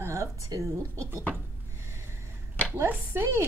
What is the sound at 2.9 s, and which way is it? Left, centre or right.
Speech, right.